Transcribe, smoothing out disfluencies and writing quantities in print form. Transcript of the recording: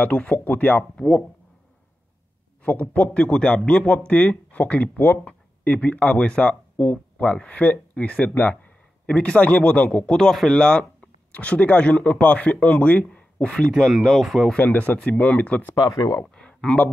Tou fòk kote a pwòp. Fòk ou pwòpte kote a byen pwòpte, fòk li pwòp, epi apre sa ou pral fè resèt la. Epi kisa ki enpòtan ankò, kote w ap fè l la, si w te ka jwenn yon pafen onbre, ou flite anndan, ou fè anndan santi bon, met lòt ti pafen, waw. M pap.